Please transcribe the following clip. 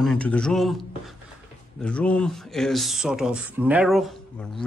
Into the room. The room is sort of narrow, but